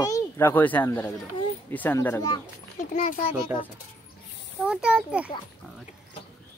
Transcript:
रखो इसे अंदर रख दो, इसे अंदर रख दो। कितना सा छोटा सा।